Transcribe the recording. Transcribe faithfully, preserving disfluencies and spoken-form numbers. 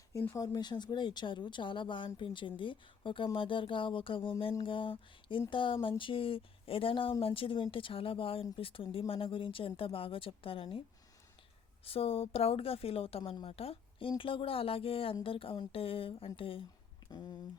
Informations కూడా ఇచ్చారు. చాలా బాగా అనిపించింది. ఒక మదర్గా, ఒక ఉమెన్గా ఇంత మంచి ఏదైనా మంచిది వింటే చాలా బాగా అనిపిస్తుంది, మన గురించి ఎంత బాగా చెప్తారని. సో ప్రౌడ్గా ఫీల్ అవుతామన్నమాట. ఇంట్లో కూడా అలాగే అందరికి ఉంటే అంటే.